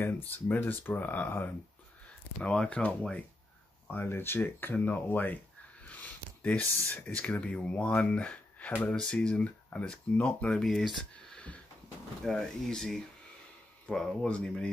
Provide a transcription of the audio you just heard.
Against Middlesbrough at home. Now I can't wait. I legit cannot wait. This is going to be one hell of a season, and it's not going to be as easy. Well, it wasn't even easy.